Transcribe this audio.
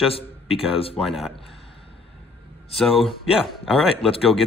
Just because, why not? So yeah, all right, let's go get